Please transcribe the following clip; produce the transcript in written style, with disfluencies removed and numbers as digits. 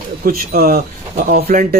कुछ ऑफलाइन।